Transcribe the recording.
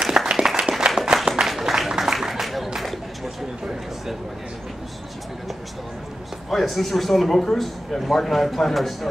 Oh yeah, since we're still on the boat cruise, yeah, Mark and I have planned our